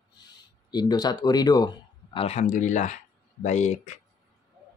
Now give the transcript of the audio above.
Indosat Ooredoo. Alhamdulillah, baik.